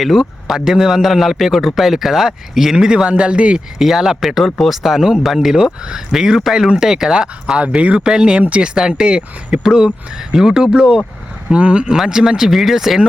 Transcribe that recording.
1841 రూపాయలు కదా, 800ది ఇవాళ పెట్రోల్ పోస్తాను బండిలో. 1000 రూపాయలు ఉంటాయి కదా, ఆ 1000 రూపాయలని ఏం చేస్తా అంటే ఇప్పుడు యూట్యూబ్లో మంచి మంచి వీడియోస్ ఎన్నో.